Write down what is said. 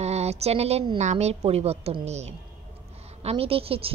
চ্যানেলের নামের পরিবর্তন নিয়ে। আমি দেখেছি।